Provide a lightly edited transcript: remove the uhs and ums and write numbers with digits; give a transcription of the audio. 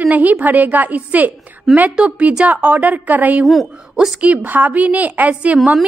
नहीं भरेगा इससे, मैं तो पिज्जा ऑर्डर कर रही हूँ। उसकी भाभी ने ऐसे मम्मी।